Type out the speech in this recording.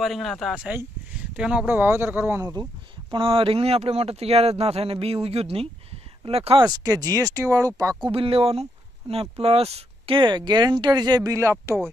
રીંગણા હતા આ સાઈઝ, તો એનું આપણે વાવેતર કરવાનું હતું, પણ રીંગણી આપણે માટે તૈયાર જ ના થાય અને બી ઉગ્યું જ નહીં. એટલે ખાસ કે જીએસટીવાળું પાકું બિલ લેવાનું અને પ્લસ કે ગેરંટેડ જે બિલ આપતો હોય.